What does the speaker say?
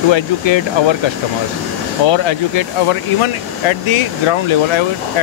To educate our customers or educate our even at the ground level, at